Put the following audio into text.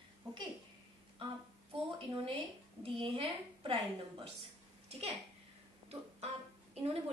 Okay, आपको इन्होंने दिए हैं प्राइम नंबर्स, ठीक है। तो आप इन्होंने बोला।